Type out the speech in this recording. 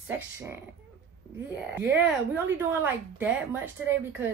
Section. Yeah, we only doing like that much today because